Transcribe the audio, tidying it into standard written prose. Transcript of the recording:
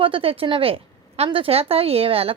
తెచ్చినవే. అందుచేత ఏ వేళ.